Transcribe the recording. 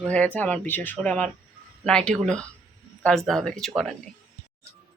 হয়ে গেছে আমার, বিশেষ করে আমার নাইটিগুলো কাচতে হবে, কিছু করার নেই।